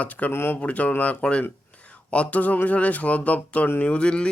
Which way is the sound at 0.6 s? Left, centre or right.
Centre.